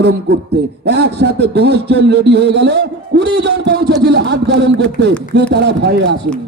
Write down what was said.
গরম করতে। একসাথে 10 জন রেডি হয়ে গেল, 20 জন পৌঁছেছিল হাত গরম করতে, কিন্তু তারা ভয়ে আসেনি।